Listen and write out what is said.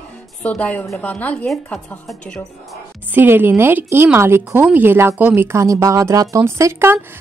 Սոդայով լվանալ և քացախաջրով։ Սիրելիներ, իմ ալիքում ելակով մի քանի բաղադրատոմսեր կան։